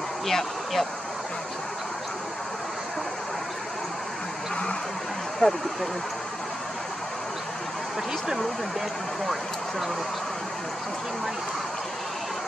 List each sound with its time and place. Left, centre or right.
0.3 s speech: centre
5.4 s speech: left
9.2 s speech: centre